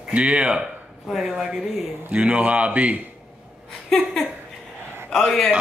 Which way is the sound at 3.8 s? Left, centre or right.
Centre.